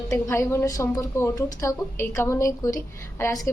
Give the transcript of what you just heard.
প্রত্যেক ভাই বোনের সম্পর্ক অটুট থাকুক এই কামনাই করি। আর আজকে।